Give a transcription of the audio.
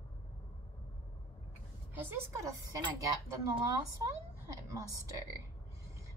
Has this got a thinner gap than the last one? It must do.